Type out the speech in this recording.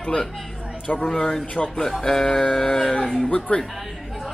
Toblerone chocolate and whipped cream.